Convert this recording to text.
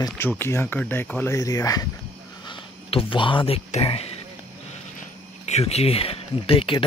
जो कि यहाँ का डेक वाला एरिया है, तो वहाँ देखते हैं, क्योंकि डेक के।